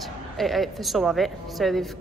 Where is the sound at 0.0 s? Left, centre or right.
Centre.